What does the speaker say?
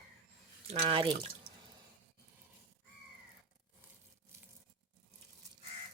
നാരേ.